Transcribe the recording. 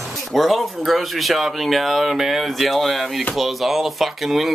We're home from grocery shopping now, and Amanda's yelling at me to close all the fucking windows.